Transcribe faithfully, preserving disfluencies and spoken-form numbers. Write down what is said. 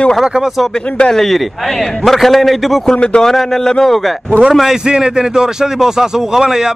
Waxba kama soo bixin baa la yidhi. Mar kale inay dib u kulmi doonaanna lama oga. Warwar ma haysiinay Deni doorashadii Boosaaso wuu qabanayaa.